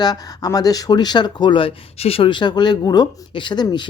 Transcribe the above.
আমাদের সরিষার খোল হয়, সেই সরিষার খোলের গুঁড়ো এর সাথে মিশিয়ে।